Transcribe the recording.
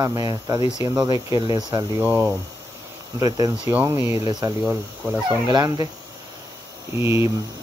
Me está diciendo de que le salió retención y le salió el corazón grande. Y